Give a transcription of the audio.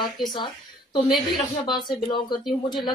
के साथ। तो मैं भी रफियाबाद से बिलोंग करती हूँ। मुझे।